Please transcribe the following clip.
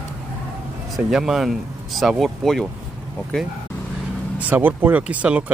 Se llaman Sabor Pollo, ¿ok? Sabor Pollo, aquí está localizado.